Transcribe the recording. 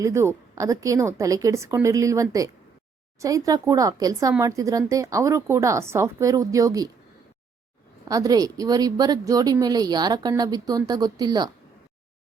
ಹೇಳಿದ್ರು ಅದಕ್ಕೇನು ತಲೆ ಕೆಡಿಸಿಕೊಂಡಿರ್ಲಿಲ್ವಂತೆ. ಚೈತ್ರ ಕೂಡ ಕೆಲಸ ಮಾಡ್ತಿದ್ರಂತೆ. ಅವರು ಕೂಡ ಸಾಫ್ಟ್ವೇರ್ ಉದ್ಯೋಗಿ. ಆದರೆ ಇವರಿಬ್ಬರ ಜೋಡಿ ಮೇಲೆ ಯಾರ ಕಣ್ಣ ಬಿತ್ತು ಅಂತ ಗೊತ್ತಿಲ್ಲ.